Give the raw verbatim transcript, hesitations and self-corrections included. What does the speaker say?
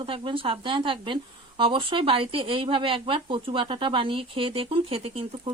থাকবেন, সাবধানে থাকবেন। অবশ্যই বাড়িতে এইভাবে একবার কচু বাটাটা বানিয়ে খেয়ে দেখুন, খেতে কিন্তু খুব।